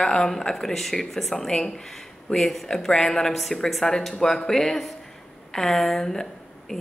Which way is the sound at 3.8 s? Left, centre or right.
Centre.